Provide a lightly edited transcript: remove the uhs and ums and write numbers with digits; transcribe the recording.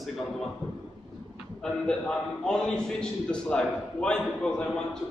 Second one. And I'm only fetching the slide. Why? Because I want to